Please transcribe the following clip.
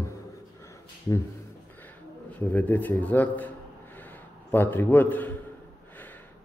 Să vedeți exact. Patriot.